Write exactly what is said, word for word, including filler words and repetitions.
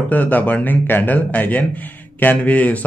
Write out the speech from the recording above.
The burning candle again can we.